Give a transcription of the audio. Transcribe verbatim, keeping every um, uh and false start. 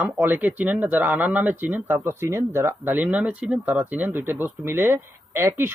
অনেকে চিনেন না, যারা আনার নামে চিনেন তারা তো চিনেন, যারা ডালিম নামে চিনেন তারা চিনেন। দুইটা বস্তু মিলে একই।